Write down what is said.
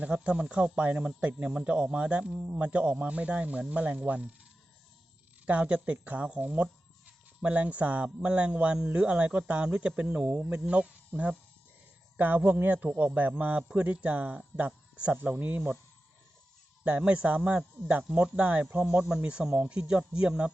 นะครับ ถ้ามันเข้าไปเนี่ยมันติดเนี่ยมันจะออกมาได้มันจะออกมาไม่ได้เหมือนแมลงวัน กาวจะติดขาของมด แมลงสาบแมลงวันหรืออะไรก็ตามหรือจะเป็นหนูเป็นนกนะครับ กาวพวกนี้ถูกออกแบบมาเพื่อที่จะดักสัตว์เหล่านี้หมด แต่ไม่สามารถดักมดได้เพราะมดมันมีสมองที่ยอดเยี่ยมนะ